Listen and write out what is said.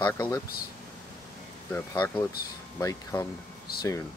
Apocalypse. The apocalypse might come soon.